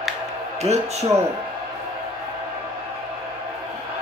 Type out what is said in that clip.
Good show.